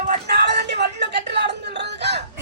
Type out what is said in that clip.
ஒன்னால தாண்டி வள்ளு கட்டில சொல்றதுக்கா.